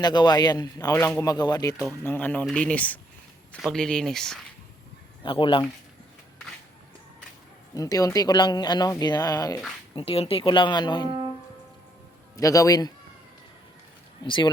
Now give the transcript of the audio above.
Ginagawa yan. Ako lang gumagawa dito ng ano, linis. Sa paglilinis. Ako lang. Unti-unti ko lang ano, unti-unti ko lang ano gagawin. Kasi wala.